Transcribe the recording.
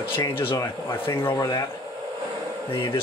It changes when I put my finger over that. Then you just